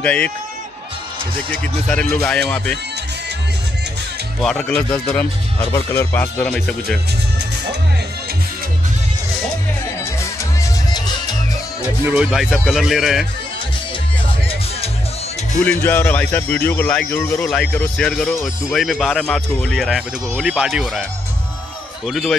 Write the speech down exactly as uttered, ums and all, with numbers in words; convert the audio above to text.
का एक। ये देखिए कितने सारे लोग आए हैं वहाँ पे। वाटर कलर दस दरम, हर्बल कलर पाँच दरम, ऐसा कुछ है। ये अपने रोहित भाई साहब कलर ले रहे हैं। फुल एंजॉय हो रहा है भाई साहब। वीडियो को लाइक जरूर करो, लाइक करो, शेयर करो। और दुबई में बारह मार्च को होली आ रहा है, देखो होली पार्टी हो रहा है। होली तो।